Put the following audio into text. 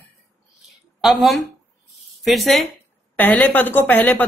अब हम फिर से पहले पद को पहले पद।